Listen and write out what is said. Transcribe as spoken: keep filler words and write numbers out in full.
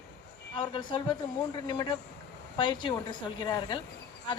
அவர்கள் சொல்வது மூன்று நிமிட பயிற்சி ஒன்று சொல்கிறார்கள். அதை.